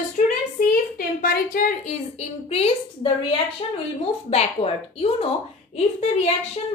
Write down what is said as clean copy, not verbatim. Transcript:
Students, if temperature is increased, the reaction will move backward. You know, if the reaction